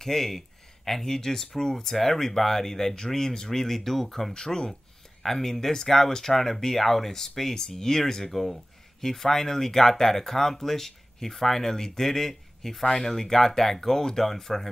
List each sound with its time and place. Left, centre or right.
0.0 s speech: centre